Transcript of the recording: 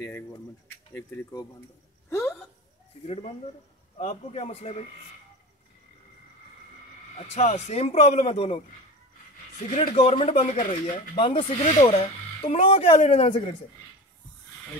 है गवर्नमेंट, 1 तारीख को बंद हो रहा है। सिगरेट बंद हो रहा है? आपको क्या मसला है भाई? अच्छा, सेम प्रॉब्लम है दोनों की। सिगरेट गवर्नमेंट बंद कर रही है, बंद सिगरेट हो रहा है, तुम लोगों को क्या लेना देना सिगरेट से?